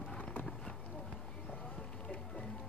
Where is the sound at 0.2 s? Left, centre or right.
Left.